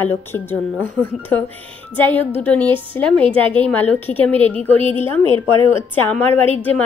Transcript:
লক্ষ্মীর জন্য। তো যাই হোক, দুটো নিয়ে এসেছিলাম। এই জায়গায় মা লক্ষ্মীকে আমি রেডি করিয়ে দিলাম। এরপরে হচ্ছে আমার বাড়ির যে মা